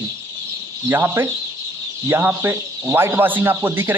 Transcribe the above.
यहाँ पे white washing आपको दिख रही।